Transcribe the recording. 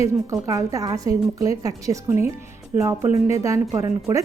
Size ముక్కలు కావాలంటే ఆ సైజు ముక్కలే కట్ చేసుకుని లోపల ఉండే దాని పొరను కూడా.